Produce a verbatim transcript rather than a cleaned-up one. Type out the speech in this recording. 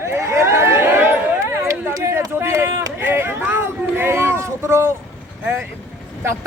এর দাবিতে যদি এই সতেরো চার।